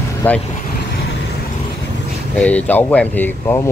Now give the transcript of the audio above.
Đây thì chỗ của em thì có.